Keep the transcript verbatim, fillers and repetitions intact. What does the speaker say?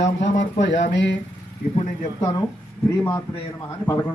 సమర్పయామి. ఇప్పుడు నేను చెప్తాను శ్రీమాత్రే నమః అని పదకొండు.